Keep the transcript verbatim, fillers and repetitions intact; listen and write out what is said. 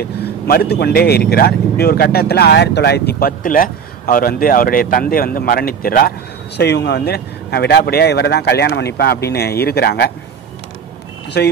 மறுத்து கொண்டே இருக்கிறார். இப்படி ஒரு கட்டத்தில் ஆயிரத்தி தொள்ளாயிரத்தி பத்தில் அவர் வந்து அவருடைய தந்தை வந்து மரணிக்கிறார். ஸோ இவங்க வந்து நான் விடாப்படியாக இவரை தான் கல்யாணம் பண்ணிப்பேன் அப்படின்னு இருக்கிறாங்க. ஸோ.